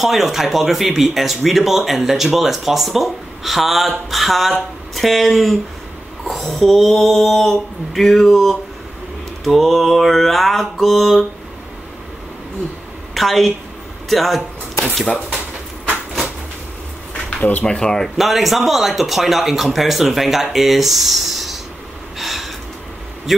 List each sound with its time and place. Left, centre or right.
0.0 s speech: centre
13.1 s a woman's voice: centre
14.0 s a sound: centre
17.4 s speech: left
17.6 s speech: centre
18.1 s speech: centre
22.2 s gasp: centre